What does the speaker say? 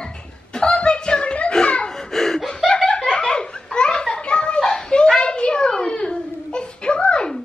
Paw Patrol, look out! Let's go! It's gone!